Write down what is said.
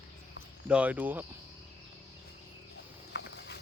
ดอยดูครับ